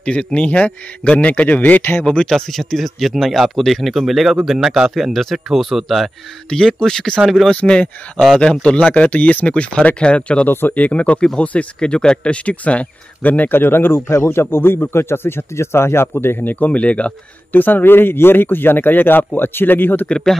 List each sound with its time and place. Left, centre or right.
0.0 s a man's voice: left
1.8 s a man's voice: left
2.2 s speech: centre
6.5 s speech: centre; by 13.5 s left
13.5 s speech: left
16.2 s speech: left
16.4 s speech: left
17.5 s a man's voice: left
20.1 s speech: centre